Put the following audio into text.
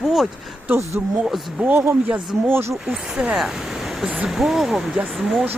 То з Богом я зможу усе. З Богом я зможу.